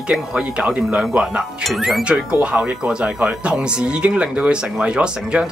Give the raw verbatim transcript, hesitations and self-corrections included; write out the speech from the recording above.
經可以搞掂兩個人啦。全場最高效益個就係佢，同時已經令到佢成為咗成張。